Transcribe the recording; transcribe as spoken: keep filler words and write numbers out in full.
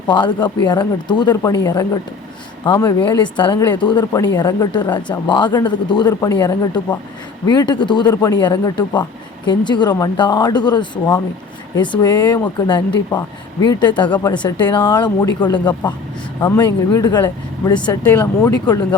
பாதுகாப்பு இறங்கட்டும், தூதர் பணி இறங்கட்டும். ஆமாம், வேலை ஸ்தலங்களே தூதர் பணி இறங்கட்டும் ராஜா. வாகனத்துக்கு தூதர் பணி இறங்கட்டுப்பா. வீட்டுக்கு தூதர் பணி இறங்கட்டுப்பா. கெஞ்சுகிறோம், மண்டாடுகிறோம் சுவாமி. இயேசுவே உமக்கு நன்றிப்பா. வீட்டை தகப்பன செட்டையினால் மூடிக்கொள்ளுங்கப்பா. அம்மா, எங்கள் வீடுகளை இப்படி செட்டையெல்லாம் மூடிக்கொள்ளுங்க.